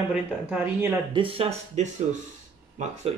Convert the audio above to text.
Berita hari ini adalah desas-desus. Maksud.